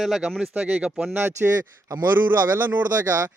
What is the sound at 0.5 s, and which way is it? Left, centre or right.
Speech, right.